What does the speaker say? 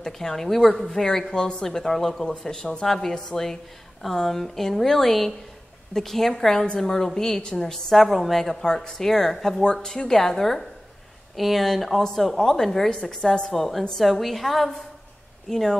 The county. We work very closely with our local officials, obviously, and really the campgrounds in Myrtle Beach, and there's several Megaparks here, have worked together and also all been very successful. And so we have, you know,